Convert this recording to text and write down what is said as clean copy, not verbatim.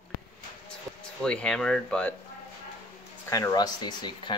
It's fully hammered, but it's kind of rusty, so you can kind